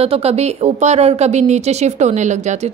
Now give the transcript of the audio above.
तो कभी ऊपर और कभी नीचे शिफ्ट होने लग जाती है।